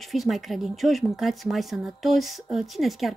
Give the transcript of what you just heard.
Fiți mai credincioși, mâncați mai sănătos, țineți chiar.